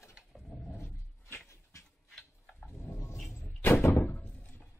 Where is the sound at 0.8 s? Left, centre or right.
Left.